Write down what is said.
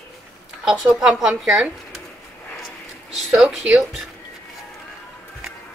Also Pompompurin. So cute.